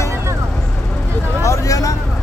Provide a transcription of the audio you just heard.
और जो है ना।